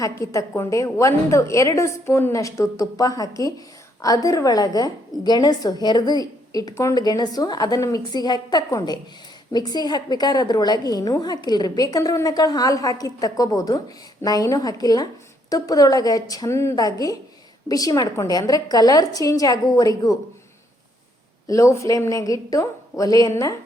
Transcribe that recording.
ಹಾಕಿ ತಕ್ಕೊಂಡೆ. 1-2 ಸ್ಪೂನ್ನಷ್ಟು ತುಪ್ಪ ಹಾಕಿ ಅದ್ರ ಒಳಗೆ ಗೆಣಸು ಹೆರಿದು ಇಟ್ಕೊಂಡು ಗೆಣಸು ಅದನ್ನು ಮಿಕ್ಸಿಗೆ ಹಾಕಿ ತಕ್ಕೊಂಡೆ. ಮಿಕ್ಸಿಗೆ ಹಾಕ್ಬೇಕಾದ್ರೆ ಅದ್ರೊಳಗೆ ಏನೂ ಹಾಕಿಲ್ಲ ರೀ. ಬೇಕಂದ್ರೆ ಒಂದು ಕಾಳು ಹಾಲು ಹಾಕಿ ತಕ್ಕೋಬೋದು, ನಾ ಏನೂ ಹಾಕಿಲ್ಲ. ತುಪ್ಪದೊಳಗೆ ಚೆಂದಾಗಿ ಬಿಸಿ ಮಾಡಿಕೊಂಡೆ. ಅಂದರೆ ಕಲರ್ ಚೇಂಜ್ ಆಗುವವರೆಗೂ ಲೋ ಫ್ಲೇಮ್ನಾಗ ಇಟ್ಟು ಒಲೆಯನ್ನು.